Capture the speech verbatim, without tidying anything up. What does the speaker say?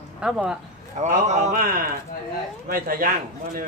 เอาบ่ เอาเอามา ไว้ทะย่างบ่ได้